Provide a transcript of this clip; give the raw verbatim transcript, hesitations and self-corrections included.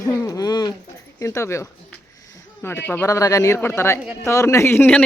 ಹ್ಞೂ, ಇಂಥವು ಬೇವು ನೋಡ್ರಿಪ್ಪ. ಬರೋದ್ರಾಗ ನೀರು ಕೊಡ್ತಾರೆ ತವ್ರನ್ಯಾಗ ಇನ್ನೇನು.